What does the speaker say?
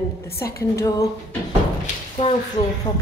The second door, ground floor property.